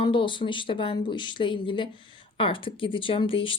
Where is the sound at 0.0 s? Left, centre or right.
Left.